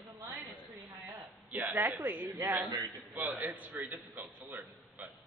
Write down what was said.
The line is pretty high up. Yeah, Exactly, yeah. Very difficult. Well, it's very difficult to learn, but.